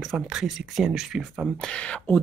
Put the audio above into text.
Femme très sexy، أنا je suis une femme.